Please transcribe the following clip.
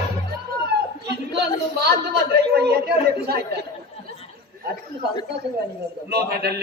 ಇನ್ನೊಂದು ಮಾತು ಬಂದ್ರೆ ಇವ ಎದೆ ಹೊಡೆದು ಸಾಯ್ತಾನೆ. ಅಷ್ಟು ಸಂತೋಷ ನನಗೊಂದು. ಲೋಕದಲ್ಲಿ.